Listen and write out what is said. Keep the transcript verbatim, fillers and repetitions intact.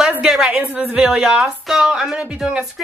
Let's get right into this video, y'all. So I'm gonna be doing a screen